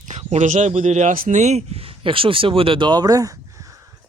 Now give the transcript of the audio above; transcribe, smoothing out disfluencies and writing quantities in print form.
Урожай буде рясний, якщо все буде добре.